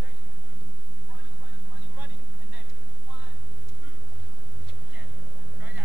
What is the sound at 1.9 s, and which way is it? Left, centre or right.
Vehicle, right.